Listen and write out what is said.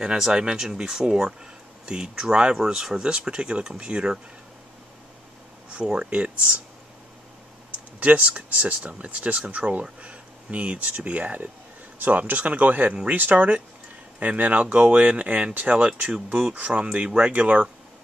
And as I mentioned before, the drivers for this particular computer for its disk system, its disk controller, needs to be added. So I'm just going to go ahead and restart it, and then I'll go in and tell it to boot from the regular.